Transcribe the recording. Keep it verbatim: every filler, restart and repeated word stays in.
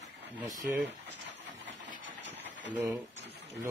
Monsieur le, le